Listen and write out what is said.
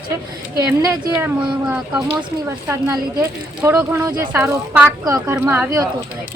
છે કે એમને જે આ કમોસમી વરસાદના લીધે થોડો ઘણો જે સારો પાક ઘરમાં આવ્યો હતો.